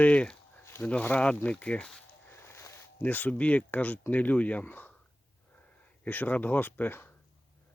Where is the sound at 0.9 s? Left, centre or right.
Centre.